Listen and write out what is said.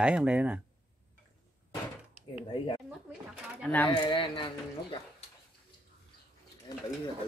Để không đây nè. Anh Năm. Em tự.